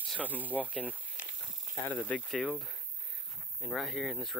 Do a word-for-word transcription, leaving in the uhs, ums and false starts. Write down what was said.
So I'm walking out of the big field, and right here in this